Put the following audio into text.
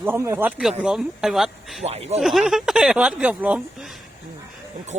ล้มไอ้วัดเกือบล้มไอ้วัด ไหวเปล่าวะ ไอ้วัดเกือบล้ม มันโค